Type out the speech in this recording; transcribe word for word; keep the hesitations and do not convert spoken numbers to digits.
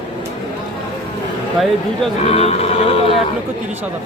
ভাই, এই দুইটা যদি নেই কেউ তাহলে এক লক্ষ তিরিশ হাজার।